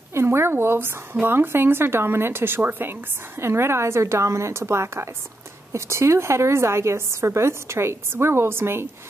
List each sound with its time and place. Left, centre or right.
0.1 s a woman's voice: right